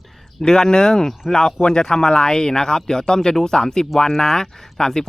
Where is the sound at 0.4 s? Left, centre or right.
Left.